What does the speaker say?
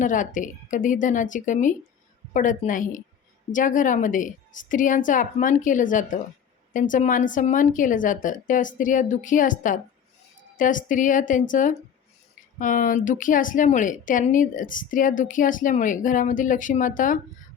राहते, कधीही धनाची कमी पडत नाही. ज्या घरामध्ये स्त्रियांचा अपमान केलं जातं, त्यांचं मानसन्मान केलं जातं, त्या स्त्रिया दुःखी असतात. त्या स्त्रिया त्यांचं दुःखी असल्यामुळे, त्यांनी स्त्रिया दुःखी असल्यामुळे घरामध्ये लक्ष्मीमाता.